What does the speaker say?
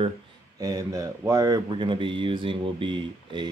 And the wire we're going to be using will be a